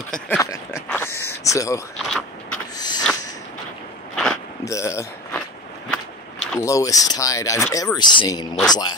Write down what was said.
So the lowest tide I've ever seen was last